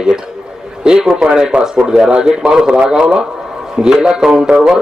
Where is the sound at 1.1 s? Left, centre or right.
Centre.